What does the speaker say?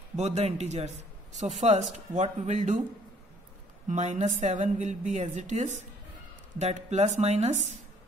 Both the integers. So first what we will do, minus 7 will be as it is, that plus minus.